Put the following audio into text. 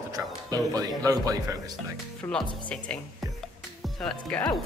The travel. Lower body focus today. From lots of sitting. Yeah. So let's go.